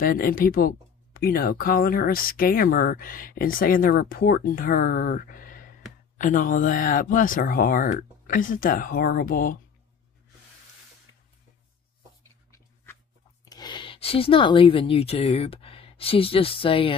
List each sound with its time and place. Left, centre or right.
0.0 s speech: left
12.2 s a sound: centre
13.5 s speech: centre